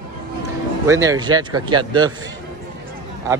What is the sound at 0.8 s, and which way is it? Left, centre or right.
Speech, centre.